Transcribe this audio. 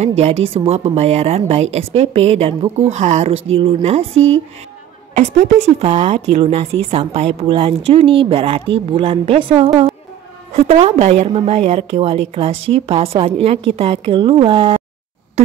Jadi semua pembayaran baik SPP dan buku harus dilunasi. SPP Syifa dilunasi sampai bulan Juni, berarti bulan besok. Setelah bayar membayar ke wali kelas Syifa, selanjutnya kita keluar.